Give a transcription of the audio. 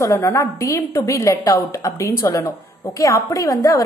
சொல்லணும்னா deemed to be let out அப்படின்னு சொல்லணும். ஓகே, அப்படி வந்து அவர்.